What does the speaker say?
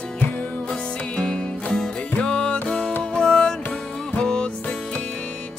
And you will see that you're the one who holds the key.